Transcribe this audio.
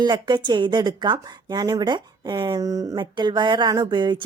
ഒക്കെ ചെയ്തെടുക്കാം. ഞാനിവിടെ മെറ്റൽ വയറാണ് ഉപയോഗിച്ചത്.